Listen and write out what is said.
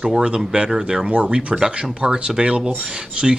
Store them better. There are more reproduction parts available, so you